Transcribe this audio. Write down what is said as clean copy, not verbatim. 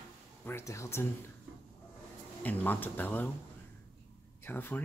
We're at the Hilton in Montebello, California.